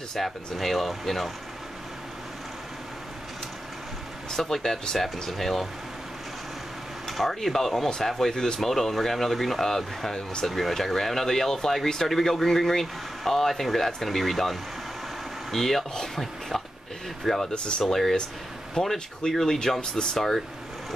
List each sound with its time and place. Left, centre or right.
0.2 s speech: centre
4.3 s speech: centre
7.1 s speech: centre
17.5 s speech: left
17.8 s speech: centre